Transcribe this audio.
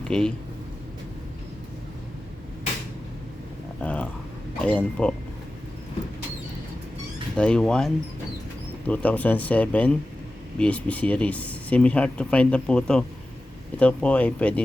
Okay. Ayan po. Daiwan 2007 BSB series. Semi hard to find na po to. Ito po ay pwedeng